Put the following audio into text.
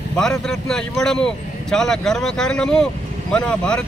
భారతరత్న ఇవ్వడము చాలా గర్వకారణము. మన భారత.